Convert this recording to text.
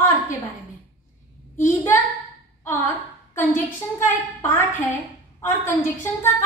और के बारे में। ईदर और कंजक्शन का एक पार्ट है और कंजक्शन का।